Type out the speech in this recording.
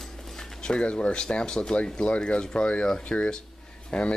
Show you guys what our stamps look like. A lot of you guys are probably curious. And